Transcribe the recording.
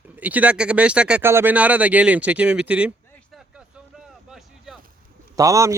2 dakika 5 dakika kala beni ara da geleyim. Çekimi bitireyim. 5 dakika sonra başlayacağım. Tamam.